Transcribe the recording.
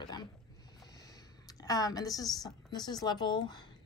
Them. And this is level